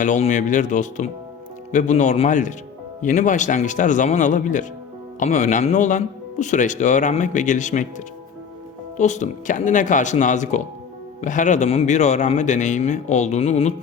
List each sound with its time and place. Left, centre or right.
0.0 s speech: left